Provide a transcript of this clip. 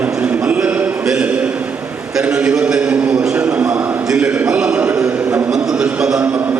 ಮಲ್ಲ ಬೇಲೆ ಕರಿನ 25-30 ವರ್ಷ ನಮ್ಮ ಜಿಲ್ಲೆಯ ಮಲ್ಲ ಮಟ್ಟದ ನಮ್ಮ ಮಂತ್ರ ದುಷ್ಪದ.